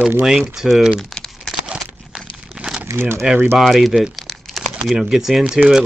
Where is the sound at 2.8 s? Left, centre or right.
Right.